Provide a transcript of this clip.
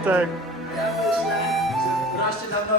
Tak. Ja myślę, że rośnie dawno.